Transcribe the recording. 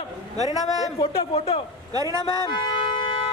Kareena ma'am. Photo photo. Kareena ma'am.